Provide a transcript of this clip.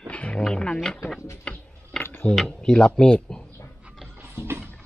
มีดมันไม่คม นี่ที่รับมีด